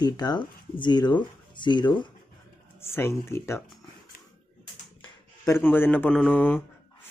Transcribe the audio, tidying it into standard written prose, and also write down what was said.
Theta 0 0 sin theta. இப்போ இருக்கும்போது என்ன பண்ணணும்?